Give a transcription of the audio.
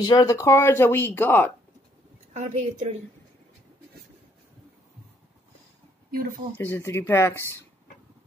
These are the cards that we got. I'm gonna pay you 30. Beautiful. Here's the 3 packs.